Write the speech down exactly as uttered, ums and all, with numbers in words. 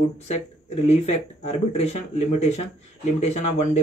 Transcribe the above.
Goods Act, Relief Act, arbitration, limitation limitation of one day.